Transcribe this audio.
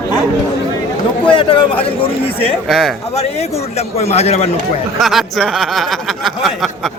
90,000 টাকা মহাজন গরু নিছে। হ্যাঁ। আবার এই গরুর দাম কয় মহাজন আবার 90,000। আচ্ছা। হয়।